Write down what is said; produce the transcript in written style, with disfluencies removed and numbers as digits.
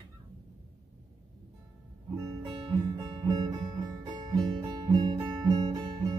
(no speech)